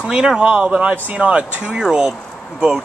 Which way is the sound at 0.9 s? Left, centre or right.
Right.